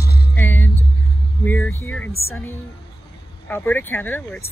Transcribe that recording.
And we're here in sunny Alberta, Canada, where it's